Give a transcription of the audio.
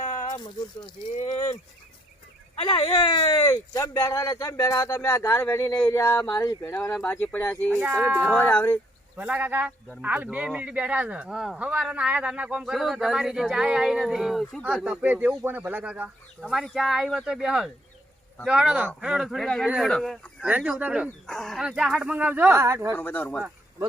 મજૂર તો છે. અલ્યા એ ચમ બેઠા લે, ચમ બેઠા તમે? આ ગાર વેણી નહીં રહ્યા, મારે ભેડાવાના બાકી પડ્યા છે. તમે બેહો લે આવરી. ભલા કાકા, હાલ 2 મિનિટ બેઠા છે. હવારના આયા તારના કોમ કરો તો તમારી શું ગરમી તો ચા આવી નથી. આ શું ગરમી તો? તપે જેવું પણ ભલા કાકા. તમારી ચા આવી હોય તો બેહો. લ્યો હેડો તો, હેડો થોડી વાર હેડો. વેણજો ઉતાર. તમે ચા હાટ મંગાવજો. હા, હાટ, હાટ. બધા રૂમાલ.